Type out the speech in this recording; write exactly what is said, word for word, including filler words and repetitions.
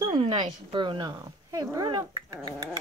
So nice, Bruno. Hey, Bruno.